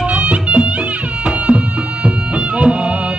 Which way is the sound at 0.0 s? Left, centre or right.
Right.